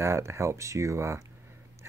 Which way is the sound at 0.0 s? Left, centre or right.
Right.